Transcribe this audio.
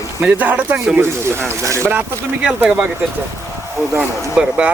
म्हणजे झाडं चांगली समजलं होतं. हा, झाडे. बरं, आता तुम्ही गेलता का बागेत त्यांच्या? हो, जाणार. बरं बरं.